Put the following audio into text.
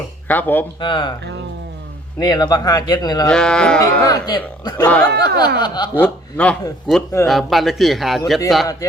ครับผม นี่ละบัก57นี่ละ เนี่ย กุฏิ57 กุดเนาะกุดบ้านเลขที่57ซะ 57